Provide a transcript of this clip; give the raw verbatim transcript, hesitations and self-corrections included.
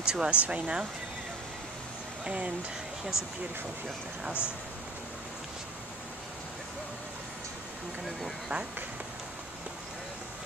To us right now, and here's a beautiful view of the house. I'm gonna walk back.